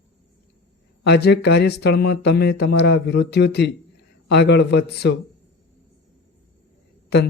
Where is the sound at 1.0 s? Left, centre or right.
Left.